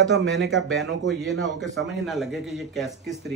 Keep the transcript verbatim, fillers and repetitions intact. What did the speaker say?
तो मैंने कहा बहनों को ये ना हो कि समझ ना लगे कि ये कैस किस तरीके।